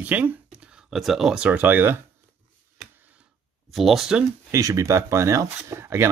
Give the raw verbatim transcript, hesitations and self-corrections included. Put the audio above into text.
King. Let's, uh, oh, I saw a tiger there. Vlastuin, he should be back by now. Again,